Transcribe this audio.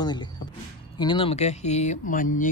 ഇനി നമുക്ക് ഈ മഞ്ഞ.